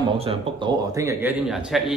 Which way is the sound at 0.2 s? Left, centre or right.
Centre.